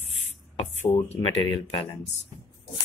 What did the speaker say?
a food material balance.